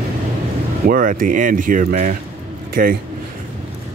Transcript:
We're at the end here, man. Okay.